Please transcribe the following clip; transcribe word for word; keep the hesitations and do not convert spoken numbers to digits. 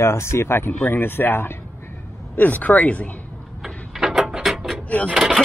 Uh, see if I can bring this out. This is crazy.